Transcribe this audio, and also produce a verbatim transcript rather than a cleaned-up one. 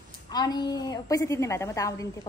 अनि पैसा तिर्ने भए त म त आउँदैन थिएँ।